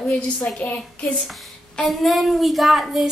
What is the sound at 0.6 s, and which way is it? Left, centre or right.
Speech, centre.